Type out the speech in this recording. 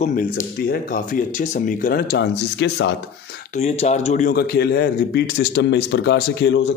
मिल सकती है काफ़ी अच्छे समीकरण चांसेस के साथ। तो ये 4 जोड़ियों का खेल है, रिपीट सिस्टम में इस प्रकार से खेल हो सकता।